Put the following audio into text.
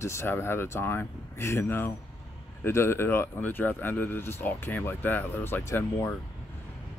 Just haven't had the time, you know. When the draft ended, it just all came like that. There was like 10 more.